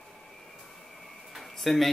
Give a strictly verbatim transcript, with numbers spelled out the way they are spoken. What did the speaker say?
Semente.